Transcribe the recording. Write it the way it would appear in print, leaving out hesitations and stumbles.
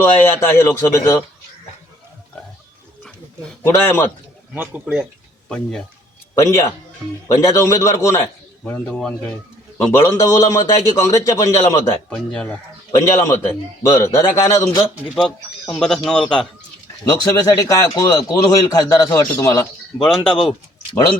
आहे आता हे लोकसभेचं? कुठं आहे मत? मत कुकडे. पंजा. पंजा. पंजाचा उमेदवार कोण आहे? बळवंत वानखडे. मग बळवंत भाऊला मत आहे की काँग्रेसच्या पंजाला मत आहे? पंजाला. पंजाला मत आहे. बरं दादा, काय ना तुमचं? दीपक अंबादास नवलकार. लोकसभेसाठी काय कोण होईल खासदार असं वाटतं तुम्हाला? बळवंता भाऊ. बळवंत.